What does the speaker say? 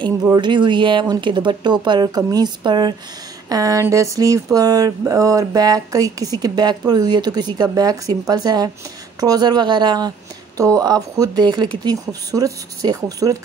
Embroidery हुई है उनके दुपट्टों पर, कमीज़ पर एंड स्लीव पर, और बैक किसी के बैक पर हुई है तो किसी का बैक सिंपल सा है, ट्राउज़र वगैरह। तो आप खुद देख लें कितनी खूबसूरत से खूबसूरत।